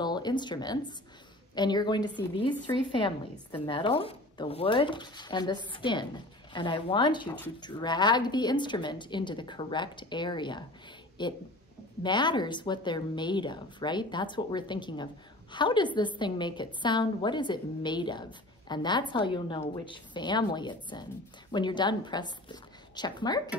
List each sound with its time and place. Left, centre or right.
0.0 s a woman's voice: centre